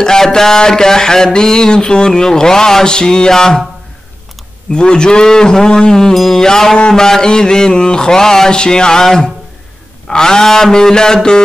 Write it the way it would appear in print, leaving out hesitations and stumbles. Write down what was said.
أتاك حديث الغاشية وجوه يومئذ خاشعة عاملة.